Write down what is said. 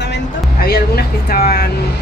Había algunas que estaban